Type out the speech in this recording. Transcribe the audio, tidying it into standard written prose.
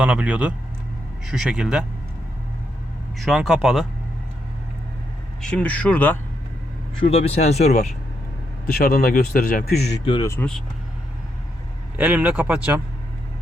Kullanabiliyordu. Şu şekilde. Şu an kapalı. Şimdi şurada bir sensör var. Dışarıdan da göstereceğim. Küçücük görüyorsunuz. Elimle kapatacağım.